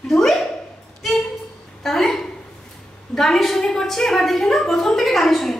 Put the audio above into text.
2 3। তাহলে গানের সঙ্গে করছি, এবার দেখে নাও প্রথম থেকে গানের সঙ্গে।